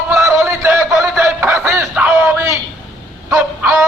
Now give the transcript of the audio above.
বাংলার অলিতে গলিতে ফ্যাসিস্ট আওয়ামী।